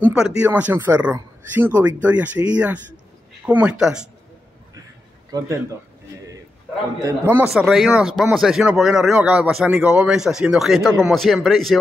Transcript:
Un partido más en Ferro, 5 victorias seguidas. ¿Cómo estás? Contento. Contento. Vamos a reírnos, vamos a decirnos por qué nos reímos. Acaba de pasar Nico Gómez haciendo gestos como siempre y se